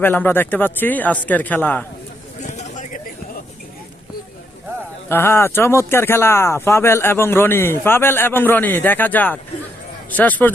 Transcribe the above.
আমরা দেখতে পাচ্ছি আজকের খেলা। আহা, চমৎকার খেলা, পাবেল এবং রনি, পাবেল এবং রনি, দেখা যাক শেষ পর্যন্ত।